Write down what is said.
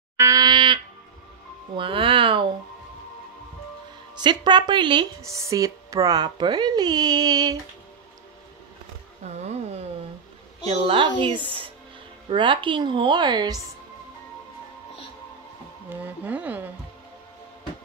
Wow. Sit properly. Sit properly. Oh, he love his rocking horse.